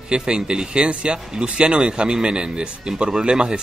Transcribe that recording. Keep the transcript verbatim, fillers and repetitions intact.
jefe de inteligencia, y Luciano Benjamín Menéndez, quien por problemas de